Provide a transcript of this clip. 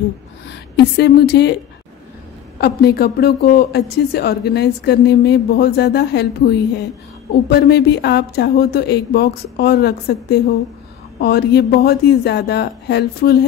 इससे मुझे अपने कपड़ों को अच्छे से ऑर्गेनाइज़ करने में बहुत ज़्यादा हेल्प हुई है। ऊपर में भी आप चाहो तो एक बॉक्स और रख सकते हो और ये बहुत ही ज़्यादा हेल्पफुल है।